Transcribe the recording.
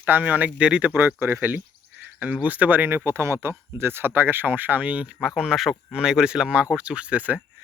আমি অনেক দেরিতে প্রয়োগ করে ফেলি। আমি বুঝতে পারিনি প্রথমত যে ছত্রাকের সমস্যা। আমি মাকড়নাশক মনে করেছিলাম মাকড় চুষতেছে।